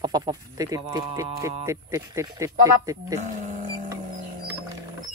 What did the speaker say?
ติดติดติดติดติดติดติดติดติดติดติด